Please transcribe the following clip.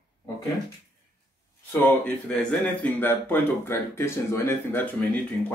Okay? So if there's anything, that point of clarifications or anything that you may need to inquire.